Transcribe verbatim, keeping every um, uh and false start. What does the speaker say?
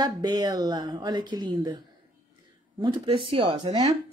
Isabela. Olha que linda. Muito preciosa, né?